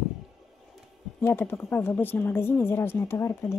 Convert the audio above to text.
Я-то покупал в обычном магазине, где разные товары продают.